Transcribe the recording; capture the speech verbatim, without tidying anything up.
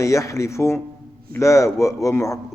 Yahlifu la ve.